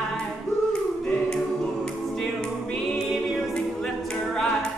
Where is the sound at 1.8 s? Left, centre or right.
Centre.